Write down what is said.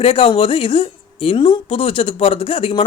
break ஆகும்போது இது இன்னும் புது உச்சத்துக்கு போகிறதுக்கு அதிகமான